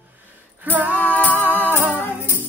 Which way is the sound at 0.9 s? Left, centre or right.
Left.